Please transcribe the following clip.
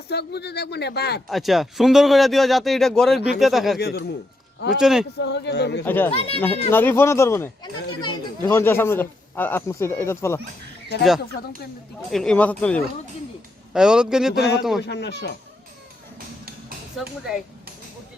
চোখ মুজে দেখবো না বাদ। আচ্ছা, সুন্দর করে দিও যাতে এটা ঘরের ভিতরে থাকে আর কি, বুঝছো নি? আচ্ছা, না, রিফোনে ধরবো না, রিফোন যা সামনে যা। আত্মস্থ এটা ফেলা যা, এই মাথাত করে যাবো। এই হলুদ গেঞ্জি তুমি প্রথম। সামনে আসো। চোখ মুজাই।